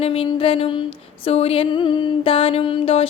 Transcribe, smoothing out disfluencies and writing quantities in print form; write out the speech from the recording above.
ഇന്ദ്രനും സൂര്യൻ താനും.